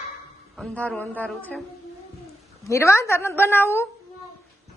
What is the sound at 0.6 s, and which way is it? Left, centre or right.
A woman's voice, centre.